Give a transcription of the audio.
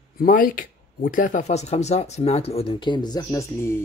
مايك و3.5 سماعات الاذن. كاين بزاف ناس اللي.